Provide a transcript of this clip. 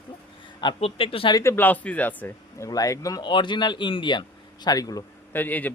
আর প্রত্যেকটা শাড়িতে blouse piece আছে, এগুলো একদম অরিজিনাল ইন্ডিয়ান শাড়িগুলো। তাই এই যে।